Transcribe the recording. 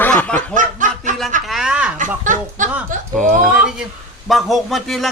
บักหกมาตีลังกา บักหกเนาะ โอ้ เคยได้ยิน บักหกมาตีลัง